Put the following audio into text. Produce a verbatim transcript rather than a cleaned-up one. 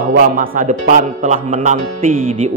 Bahwa masa depan telah menanti di.